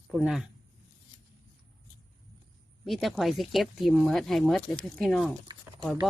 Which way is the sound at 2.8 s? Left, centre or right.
Centre.